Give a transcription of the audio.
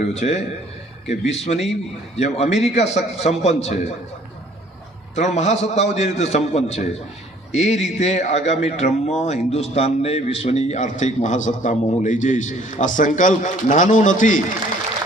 છે કે વિશ્વની જેમ અમેરિકા સંપન્ન છે, ત્રણ મહાસત્તાઓ જે રીતે સંપન્ન છે, એ રીતે આગામી ટર્મમાં હિન્દુસ્તાનને વિશ્વની આર્થિક મહાસત્તામાં હું લઈ જઈશ. આ સંકલ્પ નાનો નથી.